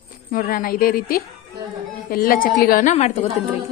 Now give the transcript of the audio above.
ನೋಡ್ರಿ, ನಾನು ಇದೇ ರೀತಿ ಎಲ್ಲ ಚಕ್ಲಿಗಳನ್ನ ಮಾಡಿ ತಗೋತೀನಿ ರೀ.